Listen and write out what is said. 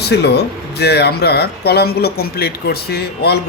ছিল যে আমরা কলামগুলো কমপ্লিট করছি, ওয়াল।